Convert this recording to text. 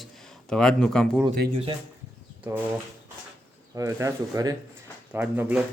તો આજનું કામ પૂરું થઈ ગયું છે, તો હવે જાશું ઘરે. તો આજનો બ્લોગ.